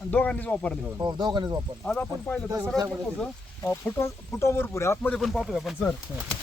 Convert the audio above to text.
आणि दोघांनीच वापरले. हो, दोघांनीच वापरलं. आज आपण पाहिलं तर सर्वात महत्वाचं फुटवा फुटवा भरपूर आहे. आतमध्ये पण पाहतोय आपण सर.